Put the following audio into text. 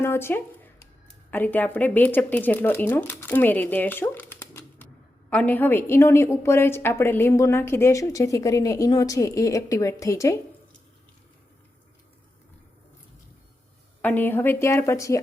છે. આ રીતે આપણે 2 ચપટી જેટલો ઈનો ઉમેરી દઈશું અને હવે ઈનોની ઉપર જ આપણે લીંબુ નાખી દઈશું, જેથી કરીને ઈનો છે એ એક્ટિવેટ થઈ જાય. અને હવે ત્યાર પછી